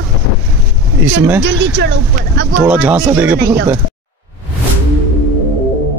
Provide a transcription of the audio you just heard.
इसमें जल्दी चढ़ो ऊपर, अब थोड़ा झांसा दे के पकड़ता है।